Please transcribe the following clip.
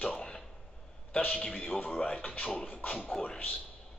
Stone. That should give you the override control of the crew quarters.